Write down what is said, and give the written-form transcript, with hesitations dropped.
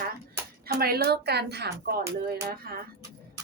ทำไมเลิกกันถามก่อนเลยนะคะ